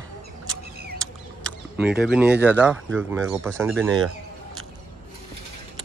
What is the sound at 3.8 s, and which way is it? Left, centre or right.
Speech, right.